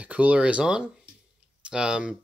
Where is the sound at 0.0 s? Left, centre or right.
Right.